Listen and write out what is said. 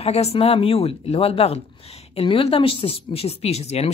حاجة اسمها mule اللي هو البغل. ال mule ده مش species، يعني.